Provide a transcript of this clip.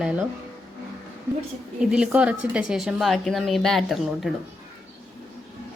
ഇതിൽ കുറച്ചിട്ട ശേഷം ബാക്കി നമ്മൾ ഈ ബാറ്ററിലോട്ടിടും.